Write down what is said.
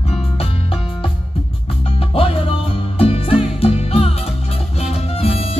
Óyelo, sí, ah.